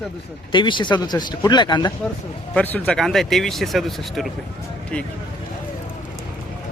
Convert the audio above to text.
2367. कुठला आहे कांदा? परसूलचा कांदा आहे, 2367 रुपये. ठीक.